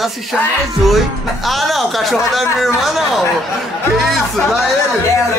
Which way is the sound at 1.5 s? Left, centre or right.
Centre.